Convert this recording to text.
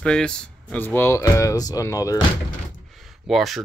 Space, as well as another washer.